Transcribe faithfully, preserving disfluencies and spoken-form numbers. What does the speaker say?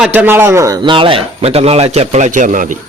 മറ്റന്നാളാ, നാളെ മറ്റന്നാളാഴ്ച എപ്പോഴാഴ്ച തന്നാൽ മതി.